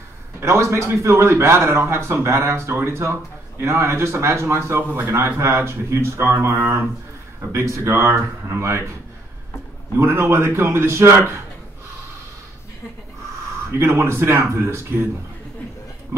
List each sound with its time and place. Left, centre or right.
0.4 s a man's voice: right
7.5 s speech: right
9.9 s speech: right
13.7 s speech: right